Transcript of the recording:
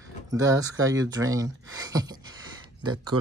That's how you drain the coolant.